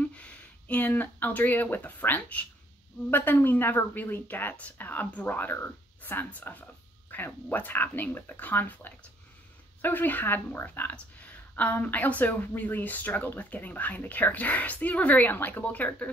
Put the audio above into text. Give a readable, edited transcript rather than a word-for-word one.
In Algeria with the French, but then we never really get a broader sense of kind of what's happening with the conflict. So I wish we had more of that. I also really struggled with getting behind the characters. These were very unlikable characters.